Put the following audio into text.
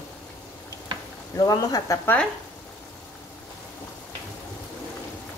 Lo vamos a tapar.